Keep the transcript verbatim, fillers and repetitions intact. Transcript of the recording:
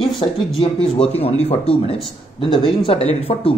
If cyclic G M P is working only for two minutes, then the veins are dilated for two